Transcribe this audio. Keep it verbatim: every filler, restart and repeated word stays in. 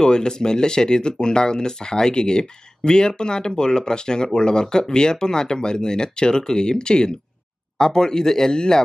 ഓയിലിൻ്റെ സ്മെല്ല് ശരീരത്തിൽ ഉണ്ടാകുന്നതിന് സഹായിക്കുകയും വിയർപ്പ് നാറ്റം പോലുള്ള പ്രശ്നങ്ങൾ ഉള്ളവർക്ക് വിയർപ്പ് നാറ്റം വരുന്നതിനെ ചെറുക്കുകയും ചെയ്യുന്നു. അപ്പോൾ ഇത് എല്ലാവരും.